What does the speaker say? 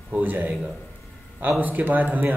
हो जाएगा। अब उसके बाद हमें।